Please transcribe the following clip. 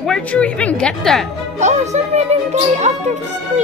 Where'd you even get that? Oh, some random guy off the street.